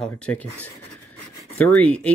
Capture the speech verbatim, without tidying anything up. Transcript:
Tickets. Three, eight.